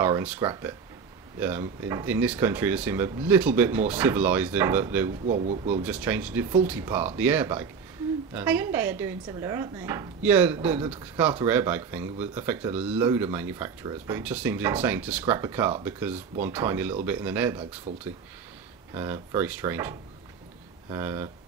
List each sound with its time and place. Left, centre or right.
0.0 s speech: centre
5.2 s speech: right
5.9 s speech: centre
17.9 s speech: right
18.9 s speech: centre